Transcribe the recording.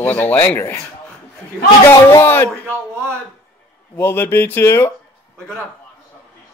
A little angry. He got one! Oh, he got one! Will there be two? Wait, go down.